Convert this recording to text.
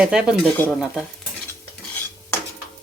बंद करून आता.